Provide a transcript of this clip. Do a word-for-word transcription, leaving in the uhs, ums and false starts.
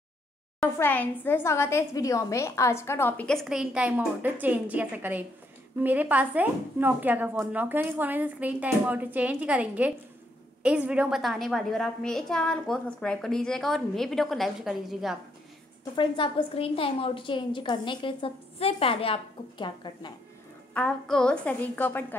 तो फ्रेंड्स, स्वागत है इस वीडियो में। आज का टॉपिक है screen time out change कैसे करें। मेरे पास है नोकिया का फ़ोन। नोकिया के फ़ोन में screen time out change करेंगे इस वीडियो में बताने वाली हूँ। और आप मेरे चैनल को सब्सक्राइब कर लीजिएगा और मेरे वीडियो को लाइक कर लीजिएगा। तो फ्रेंड्स, आपको screen time out change करने के लिए सबसे पहले आपको क्या करना है, आपको सेटिंग को ओपन।